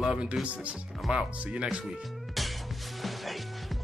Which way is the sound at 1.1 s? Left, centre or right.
Right.